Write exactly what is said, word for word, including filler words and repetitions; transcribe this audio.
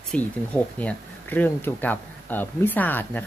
สี่ถึงหก เนี่ยเรื่องเกี่ยวกับภูมิศาสตร์นะ